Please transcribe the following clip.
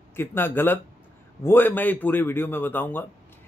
कितना गलत, वो मैं पूरे वीडियो में बताऊंगा।